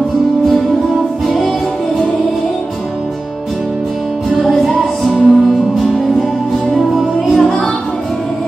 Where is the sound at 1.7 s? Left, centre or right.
Centre.